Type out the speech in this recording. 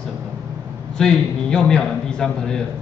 Server，所以你又没有 MP3 player。